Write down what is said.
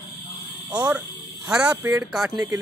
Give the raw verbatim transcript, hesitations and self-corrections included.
और हरा पेड़ काटने के।